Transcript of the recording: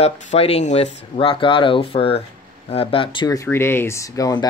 Up fighting with RockAuto for about 2 or 3 days, going back.